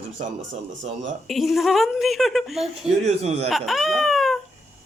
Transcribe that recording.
Salla salla salla. İnanmıyorum. Görüyorsunuz arkadaşlar.